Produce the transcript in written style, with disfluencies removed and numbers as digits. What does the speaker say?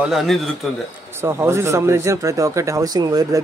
అన్ని దొరుకుతుంది. So housing సంబంధించిన ప్రతి ఒక్కటి హౌసింగ్ వైర్.